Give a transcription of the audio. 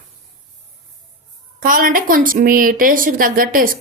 కావాలంటే కొంచెం మీ టేస్ట్కి తగ్గట్టు వేసుకో.